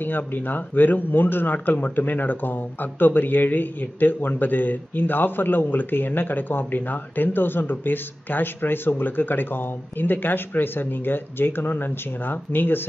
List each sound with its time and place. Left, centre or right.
0.0 s speech: left